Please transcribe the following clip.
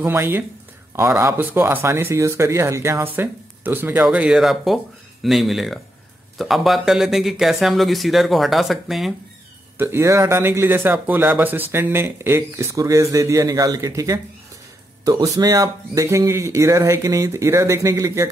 घुमाइए और आप उसको आसानी से यूज करिए हल्के हाथ से, तो उसमें क्या होगा, एरर आपको नहीं मिलेगा। तो अब बात कर लेते हैं कि कैसे हम लोग इस एरर को हटा सकते हैं। तो एरर हटाने के लिए जैसे आपको लैब असिस्टेंट ने एक स्क्रू गेज दे दिया निकाल के, ठीक है, तो उसमें आप देखेंगे कि एरर है कि नहीं। तो एरर देखने के लिए क्या